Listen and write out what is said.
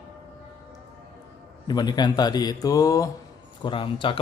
Dibandingkan yang tadi itu kurang cakep.